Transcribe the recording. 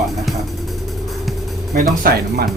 อนนะครับ ไม่ต้องใส่น้ำมัน